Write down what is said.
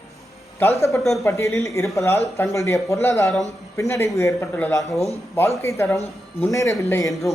தாழ்த்தப்பட்டோர் பட்டியலில் இருப்பதால் தங்களுடைய பொருளாதாரம் பின்னடைவு ஏற்பட்டுள்ளதாகவும் வாழ்க்கை தரம் முன்னேறவில்லை என்றும்.